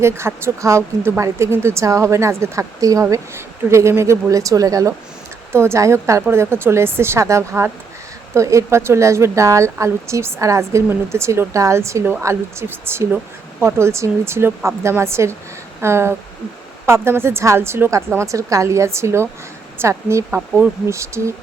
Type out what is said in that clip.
খাচ্ছ খাও, কিন্তু বাড়িতে কিন্তু যাওয়া হবে না, আজকে থাকতেই হবে। একটু রেগে মেগে বলে চলে গেল। তো যাই হোক, তারপরে দেখো চলে এসেছে সাদা ভাত। তো এরপর চলে আসবে ডাল, আলু চিপস। আর আজকের মেনুতে ছিল ডাল ছিল, আলু চিপস ছিল, পটল চিংড়ি ছিল, পাবদা মাছের ঝাল ছিল, কাতলা মাছের কালিয়া ছিল, চাটনি, পাঁপড়, মিষ্টি।